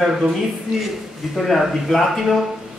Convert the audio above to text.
Domizzi, vittoria di platino.